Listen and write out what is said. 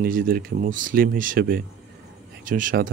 নিজেদেরকে মুসলিম হিসেবে একজন সাধারণ।